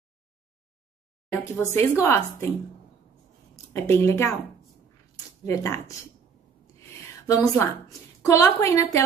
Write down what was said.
Que vocês gostem. É bem legal. Verdade. Vamos lá. Coloco aí na tela.